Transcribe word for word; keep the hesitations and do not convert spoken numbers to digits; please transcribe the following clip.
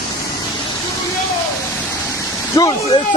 Giù.